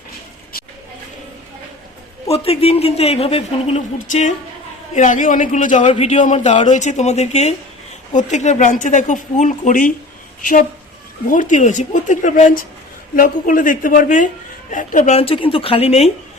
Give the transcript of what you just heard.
প্রত্যেক দিন কিন্তু এইভাবে ফুলগুলো ফুটছে। এর আগে অনেকগুলো জবার ভিডিও আমার দেওয়া রয়েছে তোমাদেরকে। প্রত্যেকটা ব্রাঞ্চে দেখো ফুল কড়ি সব ভর্তি রয়েছে। প্রত্যেকটা ব্রাঞ্চ লক্ষ্য করলে দেখতে পারবে একটা ব্রাঞ্চও কিন্তু খালি নেই।